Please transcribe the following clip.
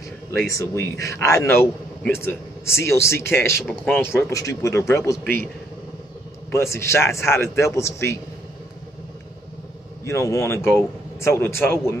Lace of weed. I know Mr. COC Cash Up Crumbs, Rebel Street where the rebels be. Busting shots hot as devil's feet. You don't want to go toe to toe with